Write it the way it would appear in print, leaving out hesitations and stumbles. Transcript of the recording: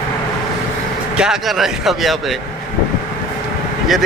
क्या कर रहे हैं अब यहाँ पे? ये।